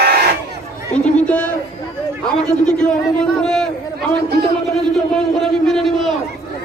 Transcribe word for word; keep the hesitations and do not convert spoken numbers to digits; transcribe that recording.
পৃথিবীতে আমাকে যদি কেউ অপমান করে, আমার পিতা মাতাকে যদি অপমান করে, আমি মেনে নিব।